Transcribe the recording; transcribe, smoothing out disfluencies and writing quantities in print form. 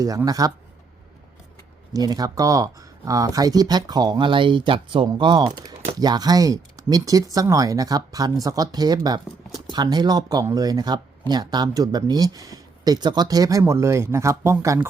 ลืองนะครับ นี่นะครับก็ ใครที่แพ็คของอะไรจัดส่งก็อยากให้มิดชิดสักหน่อยนะครับ พันสกอตเทปแบบพันให้รอบกล่องเลยนะครับเนี่ยตามจุดแบบนี้ ติดสกอตเทปให้หมดเลยนะครับ ป้องกัน